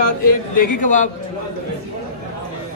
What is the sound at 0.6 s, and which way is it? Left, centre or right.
Speech, left.